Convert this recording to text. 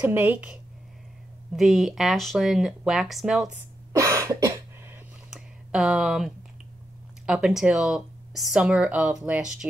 To make the Ashland Waxmelts up until summer of last year.